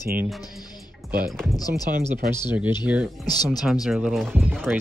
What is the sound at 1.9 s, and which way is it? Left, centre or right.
Speech, right.